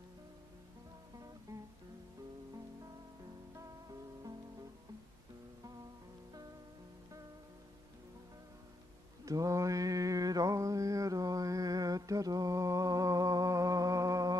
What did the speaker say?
Da da da da da.